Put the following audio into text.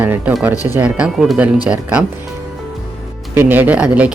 കേട്ടോ. കുറച്ച് ചേർക്കാം, കൂടുതലും ചേർക്കാം. പിന്നീട് അതിലേക്ക്